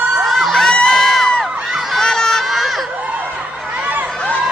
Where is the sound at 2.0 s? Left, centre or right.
Centre.